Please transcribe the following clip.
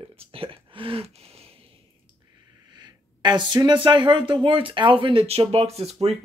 As soon as I heard the words Alvin the Chipmunks, the Squeak